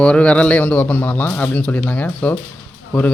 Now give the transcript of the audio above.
ஒரு விரல்லே வந்து ஓப்பன் பண்ணலாம் அப்படின்னு சொல்லியிருந்தாங்க. ஸோ ஒரு